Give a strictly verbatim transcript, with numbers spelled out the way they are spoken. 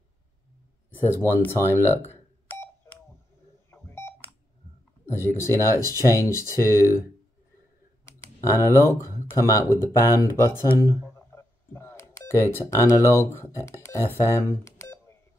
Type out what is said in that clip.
It says one time, look. As you can see now, it's changed to analog. Come out with the band button, go to analog, F M.